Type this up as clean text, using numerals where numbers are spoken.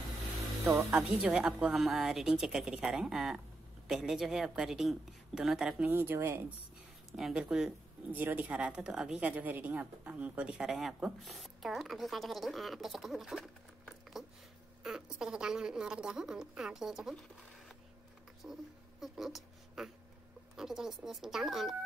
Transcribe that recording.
तो अभी जो है आपको हम रीडिंग चेक करके दिखा रहे हैं। पहले जो है आपका रीडिंग दोनों तरफ में ही जो है बिल्कुल जीरो दिखा रहा था, तो अभी का जो है रीडिंग आप हमको दिखा रहे हैं आपको। तो अभी का जो है रीडिंग आप देख सकते हैं इधर से। ओके, इसको जो है ग्राउंड में हमने रख दिया है एंड अभी जो है एक मिनट, अभी जो है ग्राउंड एंड।